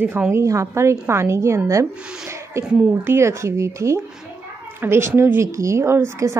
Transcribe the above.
दिखाऊंगी। यहाँ पर एक पानी के अंदर एक मूर्ति रखी हुई थी विष्णु जी की, और उसके साथ।